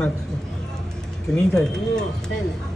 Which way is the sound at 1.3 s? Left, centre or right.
Centre.